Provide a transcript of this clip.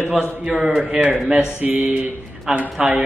It was your hair messy, I'm tired.